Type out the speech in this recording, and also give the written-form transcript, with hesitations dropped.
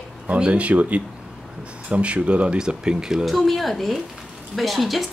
Oh, then she will eat some sugar. This is a painkiller. 2 meals a day, but she just.